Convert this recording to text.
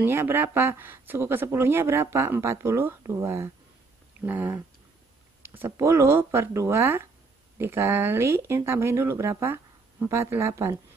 Berapa? Suku ke-10-nya berapa? 42. Nah, 10 per 2 dikali, ini tambahin dulu berapa? 48.